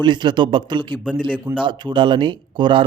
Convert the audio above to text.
పోలీసులతో భక్తులకు ఇబ్బంది లేకుండా చూడాలని కోరారు.